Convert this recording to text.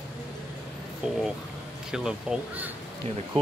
4 kilovolts. Yeah, the cool.